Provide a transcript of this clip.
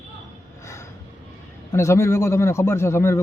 અને સમીર ભેગો તમને ખબર છે, સમીર.